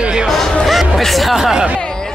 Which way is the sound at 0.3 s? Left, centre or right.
Centre.